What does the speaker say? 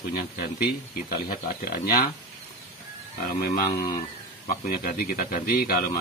Waktunya ganti, kita lihat keadaannya. Kalau memang waktunya ganti, kita ganti. Kalau